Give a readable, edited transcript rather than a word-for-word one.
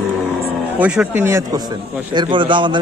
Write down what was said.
65 নিয়ত করছেন, এরপরে দাম।